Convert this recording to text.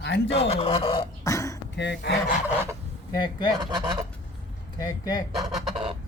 앉아. 개깨 개깨 개깨.